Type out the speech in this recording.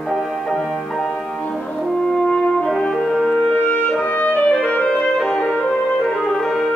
(no speech)